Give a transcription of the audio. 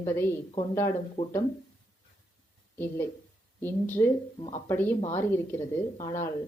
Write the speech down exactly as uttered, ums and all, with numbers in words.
என்பதை கொண்டாடும் கூட்டம் இல்லை. இன்று அப்படியே மாறியிருக்கிறது. ஆனால்.